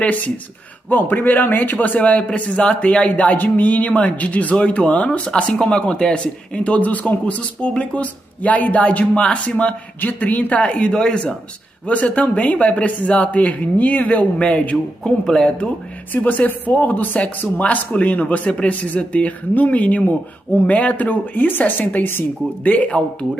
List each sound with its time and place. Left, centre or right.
0.0 s speech: left
0.8 s a man's voice: left
3.3 s speech: left
4.6 s a man's voice: left
4.8 s speech: left
9.9 s a man's voice: left
10.6 s a man's voice: left
11.8 s speech: left
14.4 s a man's voice: left
15.2 s speech: centre
16.1 s a man's voice: left
22.6 s speech: left